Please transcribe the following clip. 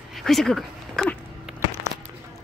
Who's a good girl? Come on.